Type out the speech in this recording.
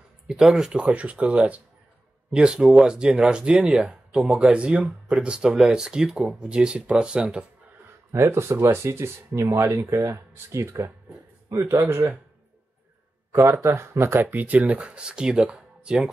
И также, что хочу сказать, если у вас день рождения, то магазин предоставляет скидку в 10%. А это, согласитесь, не маленькая скидка. Ну и также карта накопительных скидок тем,